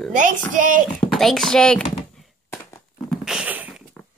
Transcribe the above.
Thanks, Jake. Thanks, Jake.